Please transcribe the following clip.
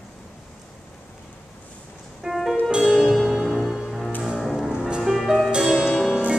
(no speech)